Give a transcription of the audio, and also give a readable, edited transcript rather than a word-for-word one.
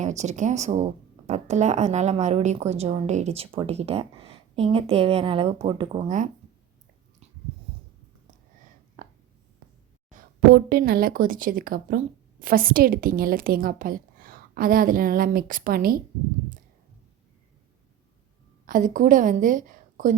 வச்சுருக்கேன். ஸோ பத்தலை, அதனால் மறுபடியும் கொஞ்சோண்டு இடித்து போட்டுக்கிட்டேன். நீங்கள் தேவையான அளவு போட்டுக்கோங்க. போட்டு நல்லா கொதித்ததுக்கப்புறம் ஃபஸ்ட்டு எடுத்தீங்கல்ல தேங்காய் பால், அதை அதில் நல்லா மிக்ஸ் பண்ணி அது கூட வந்து கொஞ்சம்.